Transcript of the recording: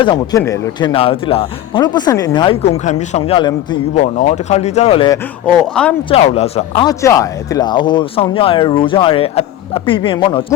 ကြောင့်မဖြစ်နေလို့ထင်တာသိလား။ဘာလို့ပိုက်ဆံတွေအများကြီးကုန်ခံပြီးဆောင်ကြလဲမသိဘူးပေါ့နော်တခါလေကျတော့လေဟိုအားမကြောက်လားဆိုတော့အားကြရဲသိလား။ဟိုဆောင်ကြရဲရိုကြရဲအပီပင်ပေါ့နော်။